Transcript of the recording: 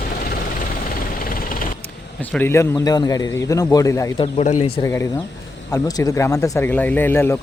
Next ನೋಡಿ, ಇಲ್ಲೇ ಒಂದು ಮುಂದೆ ಒಂದು ಗಾಡಿ ಇದೆ. ಇದನ್ನು ಬೋರ್ಡ್ ಇಲ್ಲ, ವಿತೌಟ್ ಬೋರ್ಡಲ್ಲಿ ನಿಲ್ಸಿರೋ ಗಾಡಿ ಇದು. ಆಲ್ಮೋಸ್ಟ್ ಇದು ಗ್ರಾಮಾಂತರ ಸಾರಿಗೆಲ್ಲ, ಇಲ್ಲೇ ಇಲ್ಲೇ.